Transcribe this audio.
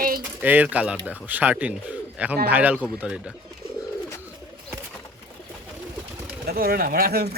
এর কালার দেখো, শার্টিন, এখন ভাইরাল কবুতর এটা। এটা তো ওরে না, আমার।